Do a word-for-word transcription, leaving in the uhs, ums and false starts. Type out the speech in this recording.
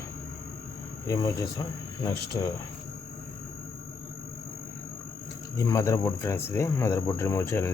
Remove చేసాం. Next ఇది mother board friends. ఇది mother board remove చేయాలండి.